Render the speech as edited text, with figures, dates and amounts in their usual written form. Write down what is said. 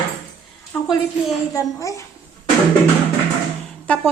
Ang kulit ni Aidan. Ay. Tapos,